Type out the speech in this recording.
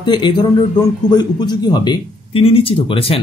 এ ধরনের ড্রোন খুবই উপযোগী হবে তিনি নিশ্চিত করেছেন।